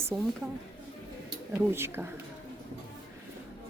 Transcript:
Сумка, ручка.